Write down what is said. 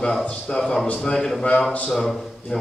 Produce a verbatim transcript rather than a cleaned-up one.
About stuff I was thinking about, so, you know,